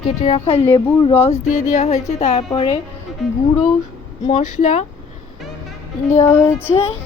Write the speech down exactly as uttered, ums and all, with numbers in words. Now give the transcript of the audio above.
কেটে রাখা লেবুর রস দিয়ে দেওয়া হয়েছে। তারপরে গুঁড়ো মশলা দেওয়া হয়েছে।